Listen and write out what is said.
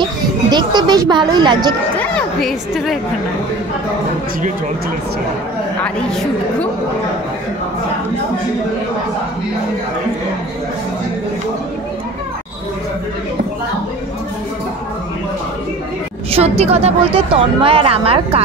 দেখতে বেশ ভালোই লাগছে। ফেসটা দেখো না, জিভে জল চলে এসছে। আর এই শুটকো। সত্যি কথা বলতে তন্ময় আর আমার।